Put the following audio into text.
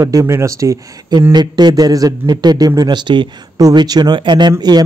Deemed university. In Nitte there is a Nitte deemed university, to which NMAMIT